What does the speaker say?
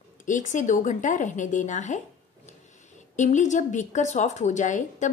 1 से 2 घंटा रहने देना है। इमली जब भीगकर सॉफ्ट हो जाए तब